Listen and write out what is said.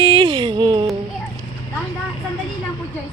Dahan-dahan, sandali lang po, Joyce.